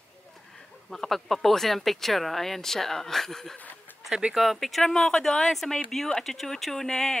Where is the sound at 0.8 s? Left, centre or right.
Centre.